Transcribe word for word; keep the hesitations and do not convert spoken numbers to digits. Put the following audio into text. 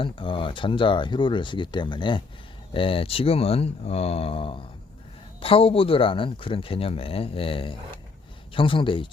어, 전자 회로를 쓰기 때문에 에, 지금은 어, 파워보드라는 그런 개념에 에, 형성되어 있죠.